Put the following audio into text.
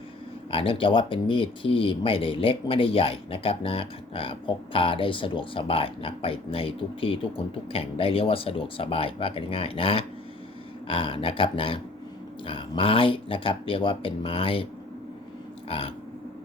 เนื่องจากว่าเป็นมีดที่ไม่ได้เล็กไม่ได้ใหญ่นะครับนะ พกพาได้สะดวกสบายนะไปในทุกที่ทุกคนทุกแห่งได้เรียกว่าสะดวกสบายว่ากันง่ายๆนะ นะครับนะ ไม้นะครับเรียกว่าเป็นไม้